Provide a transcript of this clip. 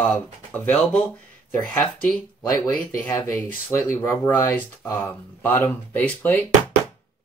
Available. They're hefty, lightweight. They have a slightly rubberized bottom base plate.